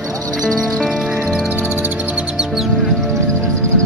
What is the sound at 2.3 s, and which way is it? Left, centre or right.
Music, centre.